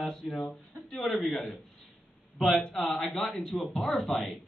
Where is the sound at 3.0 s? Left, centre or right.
Centre.